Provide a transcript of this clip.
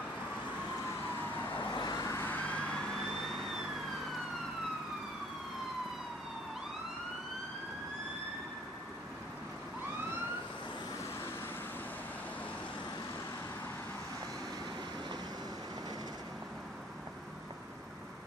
(no speech)